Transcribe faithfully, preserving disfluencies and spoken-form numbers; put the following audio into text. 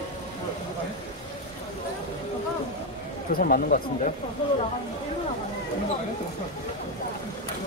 그 사람 맞는 것 같은데?